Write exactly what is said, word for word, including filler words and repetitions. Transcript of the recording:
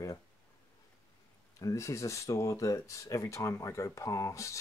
And this is a store that every time I go past,